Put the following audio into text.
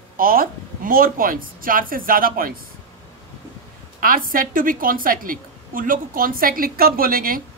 और more points, चार से ज्यादा points, are said to be concyclic. उन लोग को कॉन्साइक्लिक कब बोलेंगे?